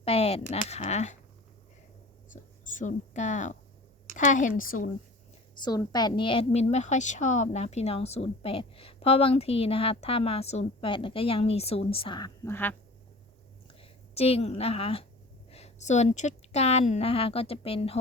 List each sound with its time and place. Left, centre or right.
0.0 s a sound: left
0.5 s a woman's voice: left
2.3 s a woman's voice: left
5.6 s a woman's voice: centre
13.7 s a woman's voice: left